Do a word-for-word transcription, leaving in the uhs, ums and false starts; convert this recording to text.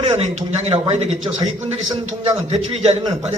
은행 통장이라고 봐야 되겠죠. 사기꾼들이 쓰는 통장은 대출이자 이런 거는 빠져.